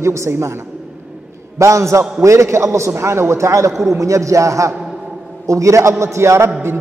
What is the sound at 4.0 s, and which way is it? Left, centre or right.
A man's voice, right.